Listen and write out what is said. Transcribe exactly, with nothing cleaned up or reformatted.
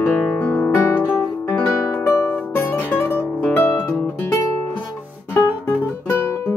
(no speech)